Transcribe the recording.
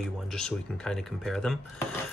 one just so we can kind of compare them.